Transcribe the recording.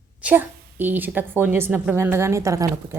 ఛ, ఈ ఇషితకు ఫోన్ చేసినప్పుడు వినగానే తలకాయ నొప్పి.